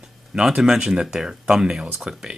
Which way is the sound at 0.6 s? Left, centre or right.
Centre.